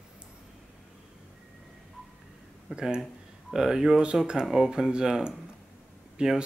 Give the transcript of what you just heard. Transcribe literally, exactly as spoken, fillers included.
Okay, uh, you also can open the B L